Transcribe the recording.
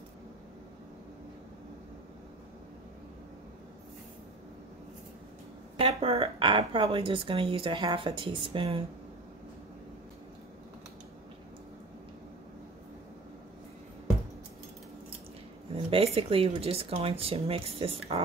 Pepper, I'm probably just going to use a half a teaspoon. And then basically we're just going to mix this all.